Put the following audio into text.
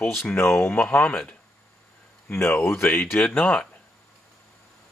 Know Muhammad? No, they did not.